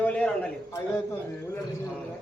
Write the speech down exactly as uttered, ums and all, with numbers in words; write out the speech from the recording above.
లేరు, అండలేరు. ఐదవుతుంది.